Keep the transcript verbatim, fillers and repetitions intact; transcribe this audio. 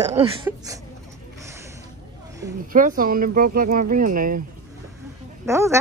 The press on them broke like my real name. Those.